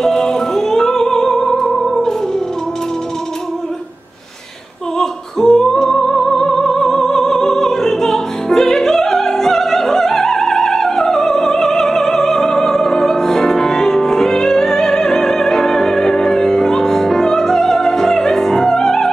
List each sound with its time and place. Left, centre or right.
0.0 s music: centre
4.9 s music: centre